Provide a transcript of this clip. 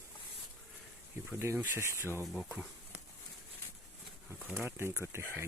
І подивимося з цього боку. Акуратненько, тихенько.